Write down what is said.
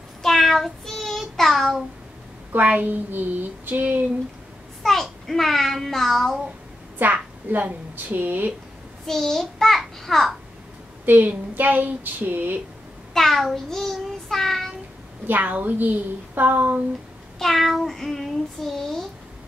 教之道，貴以專。識孟母，擇鄰處，子不學，斷機杼。竇燕山，有義方。教五子。